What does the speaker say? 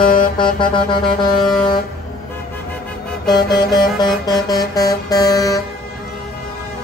(no speech)